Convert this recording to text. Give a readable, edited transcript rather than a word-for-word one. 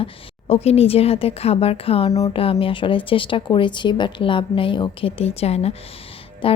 ওকে নিজের হাতে খাবার খাওয়ানোটা আমি আসলে চেষ্টা করেছি, বাট লাভ নাই, ও খেতেই চায় না। তার।